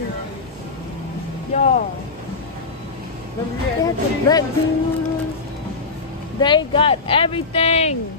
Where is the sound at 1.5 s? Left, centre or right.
Centre.